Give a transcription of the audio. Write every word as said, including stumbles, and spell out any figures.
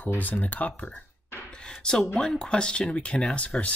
In the copper. So one question we can ask ourselves